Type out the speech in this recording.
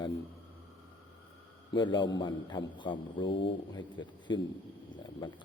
เมื่อเราหมั่นทำความรู้ให้เกิดขึ้น มัน